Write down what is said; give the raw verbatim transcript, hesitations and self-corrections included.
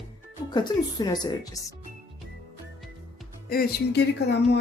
bu katın üstüne sereceğiz. Evet, şimdi geri kalan